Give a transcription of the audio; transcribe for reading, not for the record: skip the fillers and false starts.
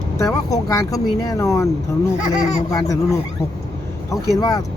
แต่ว่าโครงการเขามีแน่นอนถนนหกเลนโครงการถนนหกเขาเขียนว่า